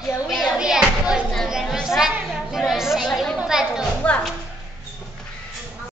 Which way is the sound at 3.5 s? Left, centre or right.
Centre.